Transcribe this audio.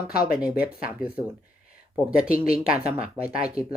เข้าไปในเว็บ 3.0 ผมจะทิ้งลิงก์การสมัครไว้ใต้คลิป